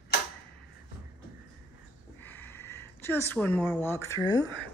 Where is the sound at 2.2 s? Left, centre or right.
Centre.